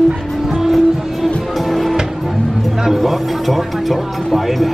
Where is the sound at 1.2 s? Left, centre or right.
Centre.